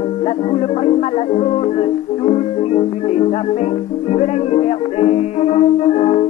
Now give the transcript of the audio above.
La foule prit mal la chose, tout de suite fut échappée, vive la liberté.